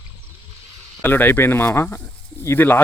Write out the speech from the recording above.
అల్లుడు అయిపోయింది మామ. ఇది లాస్ట్.